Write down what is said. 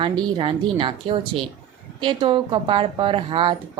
હાંડી રાંધી નાખ્યો છે. તે તો કપાળ પર હાથ.